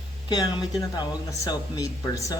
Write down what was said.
Kaya nga may tinatawag na self-made person.